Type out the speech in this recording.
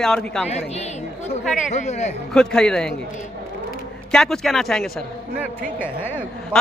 और भी काम करेंगे? खुद खड़े रहेंगे। खुद खड़ी रहेंगे। क्या कुछ कहना चाहेंगे सर? नहीं, ठीक है।